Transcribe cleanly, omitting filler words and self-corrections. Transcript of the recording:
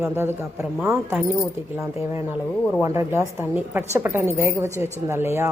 வந்ததுக்கு அப்புறமா தண்ணி ஊற்றிக்கலாம். தேவையான அளவு ஒரு 1.5 கிளாஸ் தண்ணி. பச்சை பட்டாணி வேக வச்சு வச்சுருந்தா இல்லையா,